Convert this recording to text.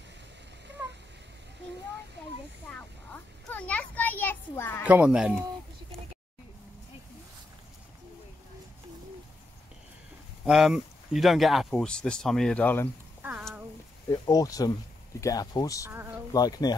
Come on. Can you go the shower? Come on, let's go yes way. Come on then. You don't get apples this time of year, darling. Oh. In autumn, you get apples. Oh. Like near.